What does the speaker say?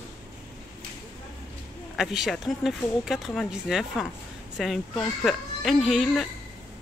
Affiché à 39,99 €. C'est une pompe Inhale.